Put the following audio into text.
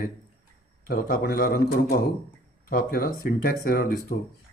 तर आता आपण याला रन करून पाहू, तर आपल्याला सिंटॅक्स एरर दिसतो.